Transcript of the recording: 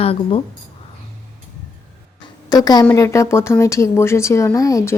আঁকবো। তো ক্যামেরাটা প্রথমে ঠিক বসেছিল না, এর জন্য।